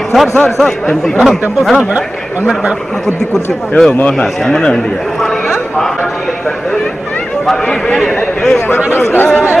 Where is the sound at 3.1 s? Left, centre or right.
Left.